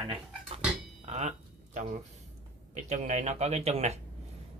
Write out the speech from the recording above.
Này. Đó, trong cái chân này nó có cái chân này.